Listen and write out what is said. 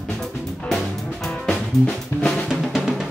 (no speech)